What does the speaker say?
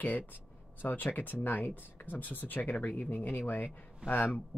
it. So I'll check it tonight because I'm supposed to check it every evening anyway.